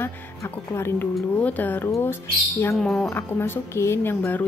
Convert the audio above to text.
Aku keluarin dulu, terus yang mau aku masukin yang baru.